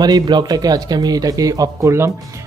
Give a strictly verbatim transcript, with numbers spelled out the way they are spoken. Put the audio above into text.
আমার এই ব্লগটাকে আজকে আমি এটাকে অফ করলাম।